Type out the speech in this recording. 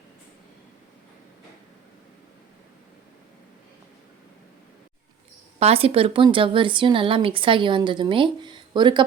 பாசிப்பருப்பும் ஜவ்வரிசியும் நல்லா மிக்ஸ் ஆகி வந்ததுமே 1 கப்.